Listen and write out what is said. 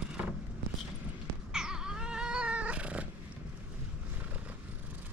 (no speech)